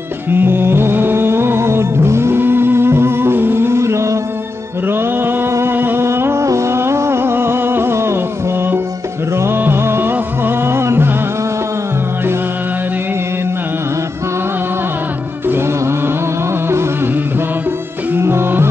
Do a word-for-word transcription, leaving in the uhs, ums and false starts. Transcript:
মধুৰ ৰস ৰসনায়াৰে নাখা গন্ধ।